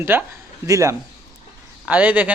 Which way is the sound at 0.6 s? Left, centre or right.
Right.